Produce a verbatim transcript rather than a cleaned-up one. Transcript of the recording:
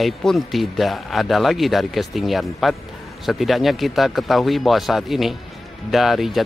Pun tidak ada lagi dari casting yard empat. Setidaknya kita ketahui bahwa saat ini dari